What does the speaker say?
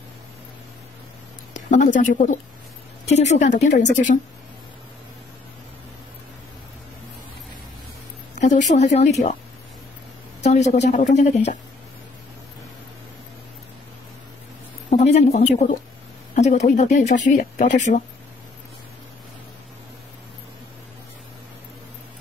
慢慢的这样去过渡，贴近树干的边这颜色最深。看这个树还非常立体哦，将绿色多先把这个中间再点一下，往旁边将你们黄的去过渡，看这个投影它的边也稍虚一点，不要太实了。